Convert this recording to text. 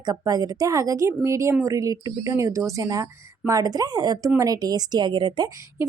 ಕಪ್ಪಾಗಿರುತ್ತೆ. ಹಾಗಾಗಿ ಮೀಡಿಯಮ್ ಉರಿಲಿ ಇಟ್ಟುಬಿಟ್ಟು ನೀವು ದೋಸೆನ ಮಾಡಿದ್ರೆ ತುಂಬಾ ಟೇಸ್ಟಿಯಾಗಿರುತ್ತೆ.